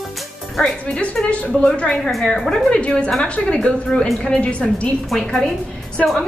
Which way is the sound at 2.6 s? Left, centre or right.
Left.